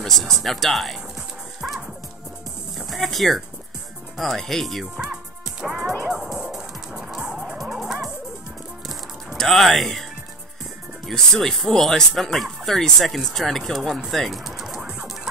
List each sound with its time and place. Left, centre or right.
0.0 s speech: centre
2.9 s speech: centre
5.0 s music: centre
9.4 s speech: centre
11.1 s speech: centre
14.8 s music: centre